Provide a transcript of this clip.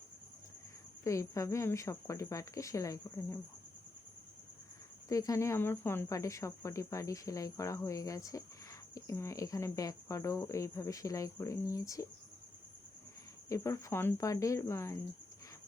তো এইভাবে আমি সবকটি পার্টকে সেলাই করে নেব। তো এখানে আমার ফ্রন্ট পার্টের সবকটি পার্টই সেলাই করা হয়ে গেছে। এখানে ব্যাক পার্টও এইভাবে সেলাই করে নিয়েছি। এরপর ফ্রন্ট পার্টের